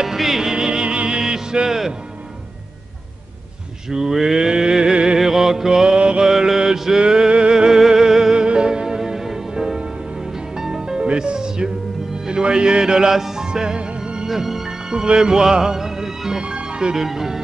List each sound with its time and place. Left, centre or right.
0.0 s music: centre
3.9 s mantra: centre
4.9 s music: centre
5.2 s mantra: centre
6.2 s mantra: centre
7.0 s music: centre
7.5 s music: centre
12.3 s a man's voice: right
13.5 s music: centre
14.3 s music: centre
17.0 s speech: centre